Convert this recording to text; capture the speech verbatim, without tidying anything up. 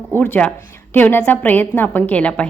ऊर्जा ठेवण्याचा प्रयत्न आपण केला पाहिजे.